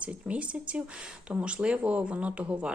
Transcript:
Місяців, то, можливо, воно того варто.